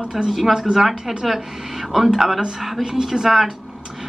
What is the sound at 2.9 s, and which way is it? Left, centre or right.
Speech, right.